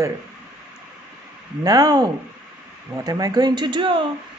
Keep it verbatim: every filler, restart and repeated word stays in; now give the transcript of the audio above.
Now, what am I going to do?